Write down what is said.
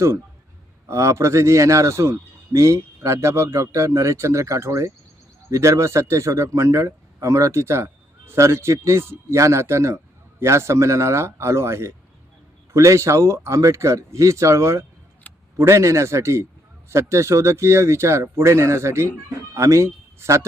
प्रतिनिधी येणार असून मी प्राध्यापक डॉक्टर नरेशचंद्र काठोळे, विदर्भ सत्यशोधक मंडळ अमरावतीचा सरचिटणीस या नात्यानं या संमेलनाला आलो आहे. फुले, शाहू, आंबेडकर ही चळवळ पुढे नेण्यासाठी, सत्यशोधकीय विचार पुढे नेण्यासाठी आम्ही सातत्य.